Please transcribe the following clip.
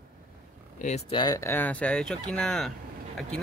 Se ha hecho aquí en la